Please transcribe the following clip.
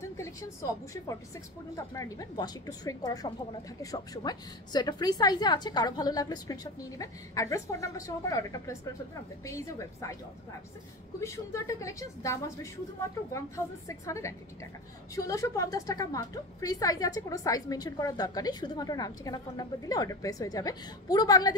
Collection. So অবশ্যই 46 পর্যন্ত আপনারা নেবেন। ওয়াশ একটু শ্রিঙ্ক করার সম্ভাবনা থাকে সবসময়। সো এটা ফ্রি সাইজে আছে, কারো ভালো লাগলে স্ক্রিনশট নিয়ে নেবেন, address, phone number সহকারে অর্ডারটা প্লেস করে ফেলবেন আমাদের পেজে, ওয়েবসাইট অথবা অ্যাপসে। খুবই সুন্দর একটা কালেকশন, দাম আসবে শুধুমাত্র 1650 টাকা, 1650 টাকা মাত্র। ফ্রি সাইজে আছে, কোনো সাইজ মেনশন করার দরকার নেই, শুধুমাত্র নাম, ঠিকানা, ফোন নাম্বার দিলে অর্ডার প্লেস হয়ে যাবে পুরো বাংলাদেশ।